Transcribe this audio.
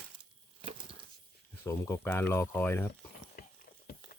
สมกับการรอคอยนะครับ